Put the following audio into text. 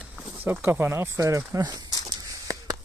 Sok kafanı, aferin.